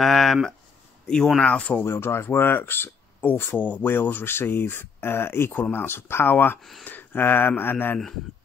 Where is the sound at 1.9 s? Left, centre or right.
Left.